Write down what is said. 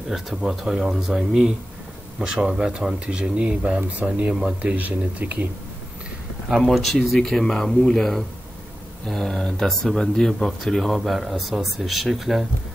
ارتباط های آنزایمی، مشابهت آنتیژنی و همسانی ماده ژنتیکی. اما چیزی که معمول، دسته‌بندی باکتری ها بر اساس شکل.